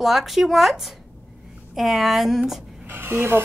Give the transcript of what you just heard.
Blocks you want, and we will